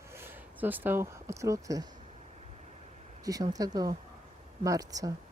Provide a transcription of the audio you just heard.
Został otruty 10 marca.